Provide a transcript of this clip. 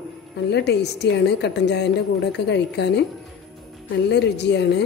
നല്ല ടേസ്റ്റിയാണ്. കട്ടൻ ചായന്റെ കൂടെയൊക്കെ കഴിക്കാൻ നല്ല രുചിയാണ്.